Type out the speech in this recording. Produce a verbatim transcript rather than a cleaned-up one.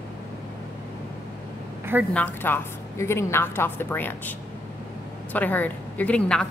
I heard knocked off. You're getting knocked off the branch. That's what I heard. You're getting knocked.